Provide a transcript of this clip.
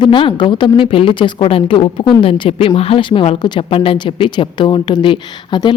గౌతమ్ని పెళ్లి చేసుకోవడానికి ఒప్పుకుందని చెప్పి మహాలక్ష్మి వాళ్ళకు చెప్పండి అని చెప్పి చెప్తూ ఉంటుంది. అదే.